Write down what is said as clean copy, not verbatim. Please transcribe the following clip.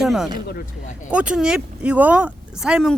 원. 이런 거를 좋아해. 고추잎 이거 삶은.